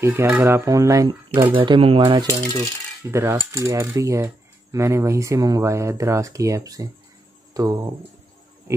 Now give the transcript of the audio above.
ठीक है, अगर आप ऑनलाइन घर बैठे मंगवाना चाहें तो दराज की ऐप भी है, मैंने वहीं से मंगवाया है दराज की ऐप से। तो।